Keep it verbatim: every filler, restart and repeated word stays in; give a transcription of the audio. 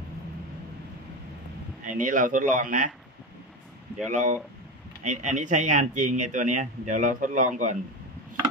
อันนี้เราทดลองนะ เดี๋ยวเรา ไออันนี้ใช้งานจริงไอตัวเนี้ย เดี๋ยวเราทดลองก่อน